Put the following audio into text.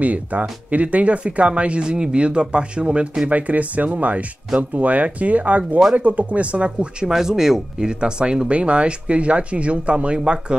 Tá? Ele tende a ficar mais desinibido a partir do momento que ele vai crescendo mais. Tanto é que agora que eu tô começando a curtir mais o meu. Ele tá saindo bem mais porque ele já atingiu um tamanho bacana.